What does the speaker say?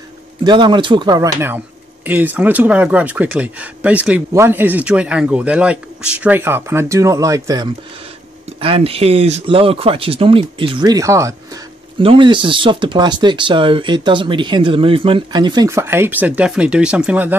The other I'm going to talk about right now is, I'm going to talk about our gripes quickly. Basically, one is his joint angle. They're like straight up, and I do not like them. And his lower crutch is normally really hard. Normally this is softer plastic, so it doesn't really hinder the movement. And you think for apes, they'd definitely do something like that.